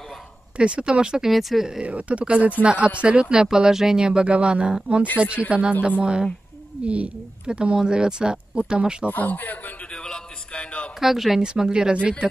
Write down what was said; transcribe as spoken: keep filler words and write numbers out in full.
То есть Уттама Шлока имеется, тут указывается на абсолютное положение Бхагавана. Он Сачит Анандамоя, и поэтому он зовется Уттама Шлока. Как же они смогли развить